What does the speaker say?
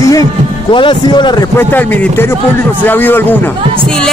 ¿Cuál ha sido la respuesta del Ministerio Público, si ha habido alguna?